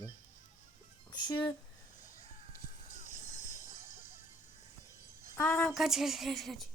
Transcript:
Şu. Aa, kaç kaç kaç kaç.